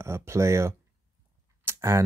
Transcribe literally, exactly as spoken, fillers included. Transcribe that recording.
uh, player. And